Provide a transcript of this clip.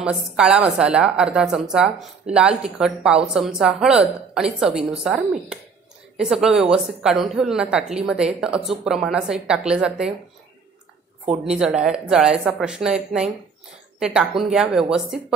काळा मसाला, अर्धा चमचा लाल तिखट, पाव चमचा हळद आणि चवीनुसार मीठ. हे सगळं व्यवस्थित काढून ठेवलं ना ताटलीमध्ये तर अचूक प्रमाणासहित टाकले जाते, फोडणी जळायचा प्रश्न येत नाही. ते टाकून घ्या व्यवस्थित.